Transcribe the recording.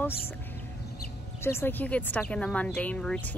Just like you get stuck in the mundane routine.